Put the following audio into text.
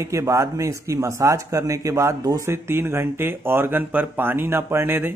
के बाद में इसकी मसाज करने के बाद 2 से 3 घंटे ऑर्गन पर पानी ना पड़ने दें।